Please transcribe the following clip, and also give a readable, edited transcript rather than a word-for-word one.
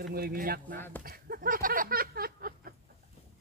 Meuli minyakna.